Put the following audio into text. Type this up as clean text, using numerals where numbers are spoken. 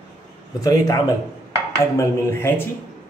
بطريقة عمل أجمل من الحاتي.